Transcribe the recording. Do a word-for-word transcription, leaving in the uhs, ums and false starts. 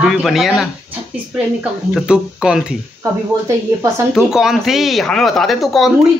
भी बनी है ना छत्तीस प्रेमिका। तो तू कौन थी? कभी बोलते ये पसंद। तू कौन थी हमें बता दे, तू कौन थी?